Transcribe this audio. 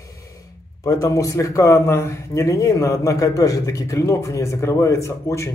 Поэтому слегка она нелинейна, однако опять же таки клинок в ней закрывается очень.